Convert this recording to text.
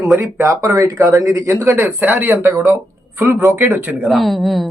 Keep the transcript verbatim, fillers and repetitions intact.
మరి paper weight కాదండి ఇది, ఎందుకంటే శారీ అంతా కూడా ఫుల్ బ్రోకేడ్ వచ్చింది కదా. ఉమ్, ఉమ్.